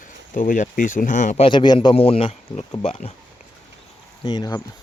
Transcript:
ตัวประหยัดปี 05 ป้ายทะเบียนประมูลนะ รถกระบะนะ นี่นะครับ